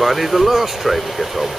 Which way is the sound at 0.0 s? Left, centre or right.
Centre.